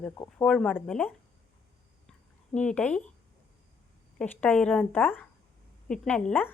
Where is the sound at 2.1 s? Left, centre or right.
Centre.